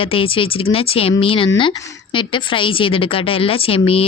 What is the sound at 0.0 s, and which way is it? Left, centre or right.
Speech, left.